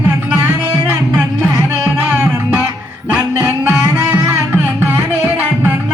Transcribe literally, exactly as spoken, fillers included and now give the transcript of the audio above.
நன்னானே நன்னானே நானண்ணா நன்னே நானே நானே.